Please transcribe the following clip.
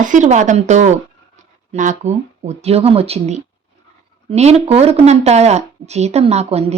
ఆశీర్వాదంతో నాకు ఉద్యోగం వచ్చింది. నేను కోరుకున్నంత జీతం నాకు అందింది.